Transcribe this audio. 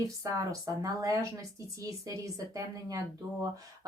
Сароса, належності цієї серії затемнення до